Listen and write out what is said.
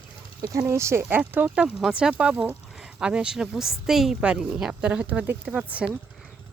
এখানে এসে এতটা মজা পাবো আমি আসলে বুঝতেই পারিনি। আপনারা হয়তো দেখতে পাচ্ছেন।